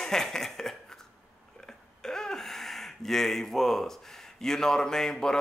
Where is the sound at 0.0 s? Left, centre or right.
Centre.